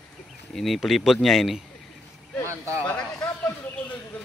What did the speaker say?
Ini peliputnya ini. Mantap.